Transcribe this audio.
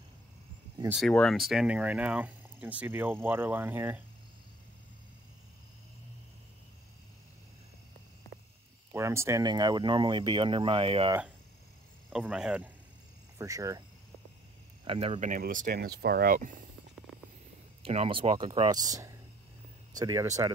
You can see where I'm standing right now. You can see the old water line here. Where I'm standing, I would normally be under my, over my head, for sure. I've never been able to stand this far out. You can almost walk across to the other side of